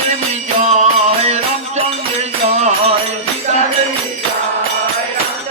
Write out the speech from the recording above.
দেবী জয়, রামচন্দ্রের জয়, সীতা দেবী।